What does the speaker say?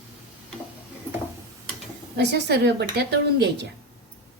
अशा सर्व बट्ट्या तळून घ्यायच्या.